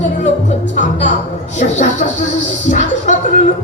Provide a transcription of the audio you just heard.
17 লক্ষ ছাটা। 17.5 লক্ষ।